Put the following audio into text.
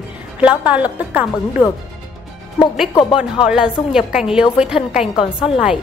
Lão ta lập tức cảm ứng được. Mục đích của bọn họ là dung nhập cành liễu với thân cành còn sót lại.